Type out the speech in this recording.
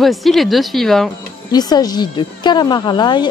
Voici les deux suivants. Il s'agit de calamar à l'ail.